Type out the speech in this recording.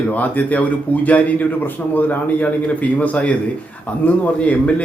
ആദ്യത്തെ ആ ഒരു പൂജാരിന്റെ ഒരു പ്രശ്നം മുതലാണ് ഇയാളിങ്ങനെ ഫേമസ് ആയത്. അന്നെന്ന് പറഞ്ഞാൽ MLA.